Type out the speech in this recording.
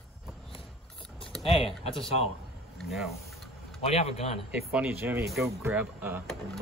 Hey, that's assault. No. Why do you have a gun? Hey, funny Jimmy, go grab a.